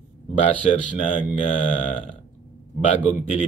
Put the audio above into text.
Bashers ng Bagong Pilipinas.